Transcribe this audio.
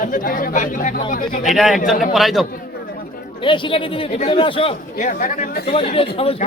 এটা একজনকে পড়াই দাও। এ শিলানি দিদি, তুমি আসো। তোমাকে।